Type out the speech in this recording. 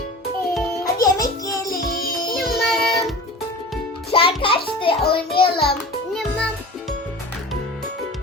Hadi yemek yiyelim. Tamam. Şarkı açtı, oynayalım. Tamam.